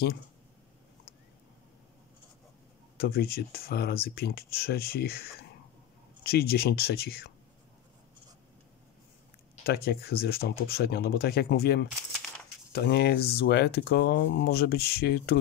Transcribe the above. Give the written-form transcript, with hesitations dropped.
To wyjdzie 2 razy 5 trzecich, czyli 10 trzecich. Tak jak zresztą poprzednio, no bo tak jak mówiłem, to nie jest złe, tylko może być trudne.